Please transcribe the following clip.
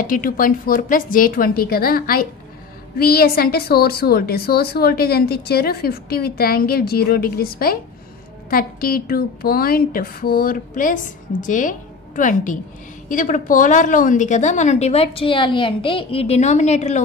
32.4 plus j 20 కదా. VS అంటే source voltage. Source voltage ఎంత ఇచ్చారు? 50 with angle 0 degrees by 32.4 plus j 20. ఇది ఇప్పుడు పోలార్లో ఉంది కదా, మనం డివైడ్ చేయాలి అంటే ఈ డినామినేటర్లో.